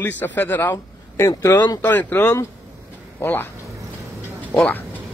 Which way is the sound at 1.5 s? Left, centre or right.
Left.